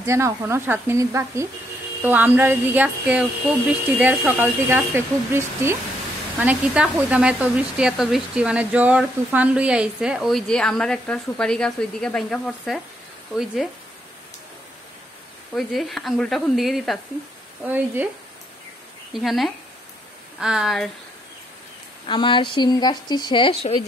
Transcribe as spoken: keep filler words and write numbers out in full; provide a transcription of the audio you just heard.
যে না, এখনো সাত মিনিট বাকি। তো আমরা এদিকে আজকে খুব বৃষ্টি দেয়, সকাল থেকে আজকে খুব বৃষ্টি, মানে কিতা কইতাম, এত বৃষ্টি এত বৃষ্টি, মানে ঝড় তুফান লই আইছে। ওই যে আমার একটা সুপারি গাছ ওইদিকে বাইঙ্গা পড়ছে, ওই যে ওই যে আঙ্গুলটা কোন দিকে দিতাছি, ওই যে এখানে। আর আমার শিম গাছটি শেষ, ওই।